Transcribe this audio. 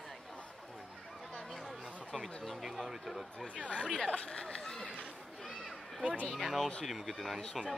こんな坂道人間が歩いたら全然。ゴリラだ。こんなお尻向けて何しとんの。